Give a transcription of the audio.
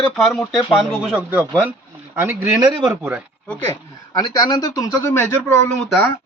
फार मोठे पान बघू शकतो आपण आणि ग्रीनरी भरपूर आहे. ओके, आणि त्यानंतर तुमचा जो मेजर प्रॉब्लेम होता.